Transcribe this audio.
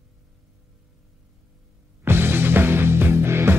(no speech)